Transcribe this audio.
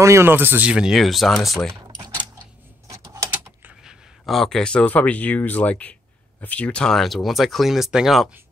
Don't even know if this is even used, honestly. Okay, so it's probably used like a few times, but once I clean this thing up,